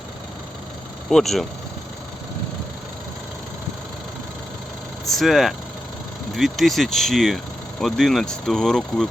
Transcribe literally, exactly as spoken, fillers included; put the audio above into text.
Отже, це дві тисячі одинадцятого року.